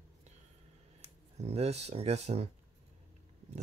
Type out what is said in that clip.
And this, I'm guessing.